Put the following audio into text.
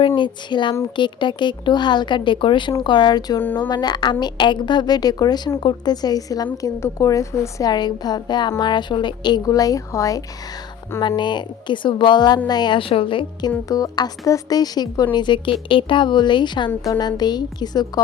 নিচ্ছিলাম কেকটাকে একটু হালকা ডেকোরেশন করার জন্য। মানে আমি একভাবে ডেকোরেশন করতে চাইছিলাম, কিন্তু করে ফেলছি আরেকভাবে। আমার আসলে এগুলাই হয়, মানে কিছু বলার নাই আসলে, কিন্তু আস্তে আস্তেই শিখবো নিজেকে, এটা বলেই সান্ত্বনা দেই, কিছু।